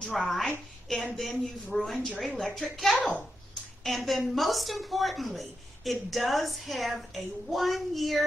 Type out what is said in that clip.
Dry, and then you've ruined your electric kettle. And then most importantly, it does have a 1-year